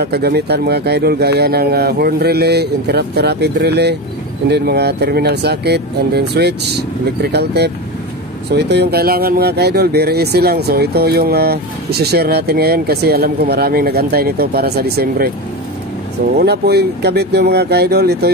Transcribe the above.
Kagamitan mga ka-idol gaya ng horn relay, interrupter rapid relay, and then mga terminal socket, and then switch, electrical tape. So ito yung kailangan mga ka-idol, very easy lang. So ito yung isi-share natin ngayon kasi alam ko maraming nagantay nito para sa Disyembre. So una po yung kabit nyo mga ka-idol, ito.